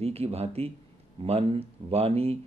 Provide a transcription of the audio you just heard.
की भांति मन, वाणी।